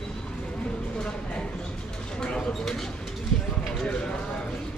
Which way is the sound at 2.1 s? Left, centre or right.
Left.